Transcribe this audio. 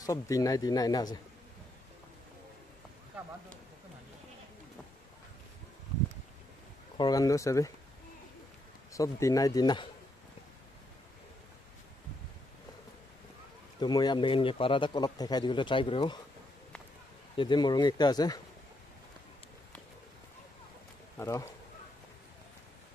Sob dinai dinai ena ase. Ghor khan toh sabi. Sob dinai dina. To moi apni khan ke para tak olop dekhai dibole try kuribo. Yate morung ekta ase. Aro.